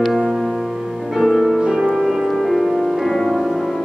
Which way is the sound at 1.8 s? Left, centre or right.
Centre.